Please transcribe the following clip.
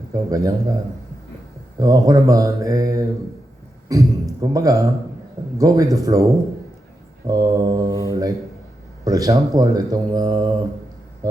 Ikaw, ganyan ka. So ako naman, eh, kumbaga, go with the flow. Like, for example, itong